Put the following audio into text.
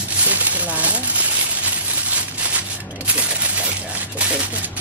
Deze salade. Gaan we even kijken. Opeten.